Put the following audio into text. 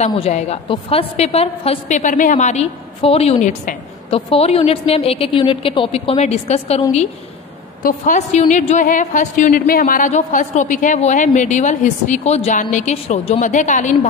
हो जाएगा। तो फर्स्ट पेपर में हमारी 4 यूनिट्स हैं। तो 4 यूनिट्स में हम एक एक यूनिट के टॉपिक को मैं डिस्कस करूंगी। तो फर्स्ट यूनिट जो है, फर्स्ट यूनिट में हमारा जो फर्स्ट टॉपिक है वो है मेडिवल हिस्ट्री को जानने के स्रोत। जो मध्यकालीन।